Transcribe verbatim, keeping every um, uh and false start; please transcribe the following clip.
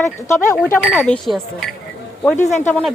তবে ওইটা মনে হয় বেশি আছে, ওই ডিজাইনটা মনে হয়।